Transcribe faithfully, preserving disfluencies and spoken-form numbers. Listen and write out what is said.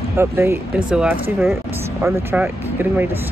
Update is the last event on the track, getting ready to